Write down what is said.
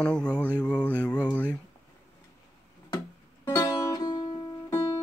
Rolly, rolly, rolly.